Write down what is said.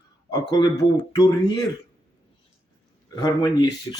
А коли був турнір гармоністів.